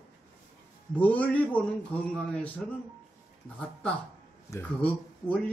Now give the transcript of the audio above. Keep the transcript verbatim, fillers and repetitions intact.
멀리 보는 건강에서는 낫다. 네. 그거 원리.